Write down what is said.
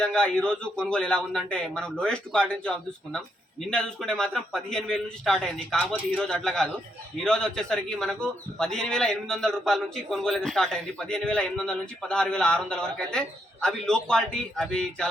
విధంగా ఈ రోజు కొనుగోలు ఎలా ఉందంటే మనం లోయెస్ట్ క్వాలిటీ నుంచి చూసుకుందాం. నిన్న చూసుకుంటే మాత్రం 15,000 నుంచి స్టార్ట్ అయింది. కాకపోతే ఈ రోజు అట్లా కాదు. ఈ రోజు వచ్చేసరికి మనకు 15,800 రూపాయల నుంచి కొనుగోలు అయితే స్టార్ట్ అయింది. 15,800 నుంచి 16,600 వరకు అయితే అవి లో క్వాలిటీ, అవి చాలా.